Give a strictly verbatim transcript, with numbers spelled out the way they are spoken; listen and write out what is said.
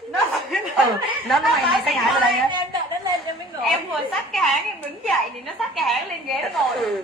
Nó Ừ, nó nó mày mày xách hàng ở đây á. Em đợi nó lên cho mới ngồi. Em vừa xách cái háng em đứng dậy thì nó xách cái háng lên ghế nó ngồi.